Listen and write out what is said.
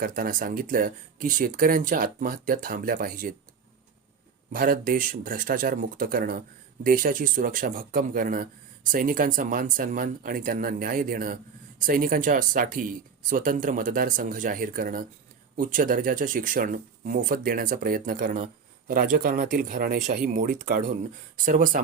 करताना सांगितलं की शेतकऱ्यांच्या आत्महत्या थांबल्या पाहिजेत. भारत देश भ्रष्टाचार मुक्त करणं, देशाची सुरक्षा भक्कम करणं, सैनिकांचा मान सन्मान आणि त्यांना न्याय देणं, सैनिकांच्यासाठी स्वतंत्र मतदारसंघ जाहीर करणं, उच्च दर्जाचं शिक्षण मोफत देण्याचा प्रयत्न करणं, राजकारणातील घराणेशाही मोडीत काढून सर्वसामान्य.